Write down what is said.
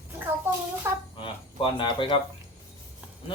เขากงอยู่ครับ ป้อนหนาไปครับ